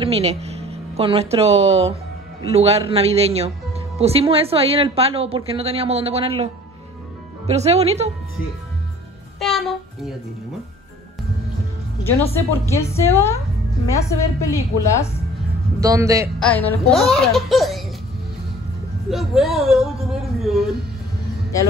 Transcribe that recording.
Termine con nuestro lugar navideño. Pusimos eso ahí en el palo porque no teníamos dónde ponerlo. Pero se ve bonito. Sí. Te amo. Y yo te amo. Yo no sé por qué el Seba me hace ver películas donde... Ay, no les puedo mostrar. No puedo, me da mucho nervio. Ya.